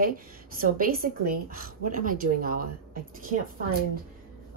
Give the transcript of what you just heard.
So basically, what am I doing, Awa? I can't find.